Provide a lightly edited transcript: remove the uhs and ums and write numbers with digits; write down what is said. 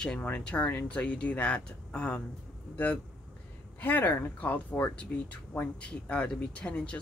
Chain one and turn, and so you do that. The pattern called for it to be 10 inches.